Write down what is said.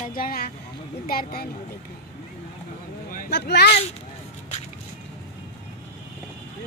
જણા ઉતારતા નહીં દેખાય. બાપા.